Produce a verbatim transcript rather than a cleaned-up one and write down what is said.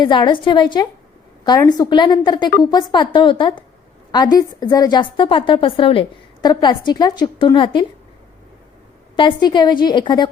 जाडच ठेवायचे, कारण सुकल्यानंतर ते खूपच पातळ होतात. आधीच जर जास्त पातळ पसरवले तर प्लास्टिकला चिकटून राहतील. प्लास्टिकऐवजी एखाद्या.